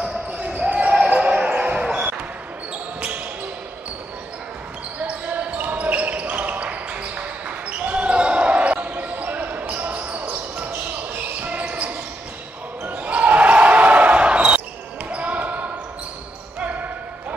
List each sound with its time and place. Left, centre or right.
0.4 s basketball bounce: right
5.0 s basketball bounce: right